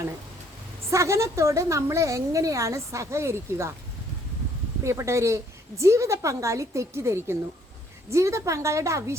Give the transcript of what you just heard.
സഹനത്തോട് നമ്മൾ എങ്ങനെയാണ് സഹകരിക്കുക? പ്രിയപ്പെട്ടവരെ, ജീവിത പങ്കാളി തെറ്റിദ്ധരിക്കുന്നു. ജീവിത പങ്കാളിയുടെ.